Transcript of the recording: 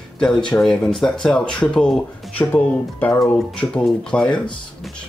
Daly Cherry Evans. That's our triple barrel, triple players, which